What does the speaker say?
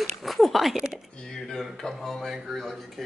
Quiet. You didn't come home angry like you came.